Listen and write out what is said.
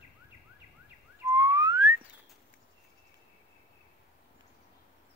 (no speech)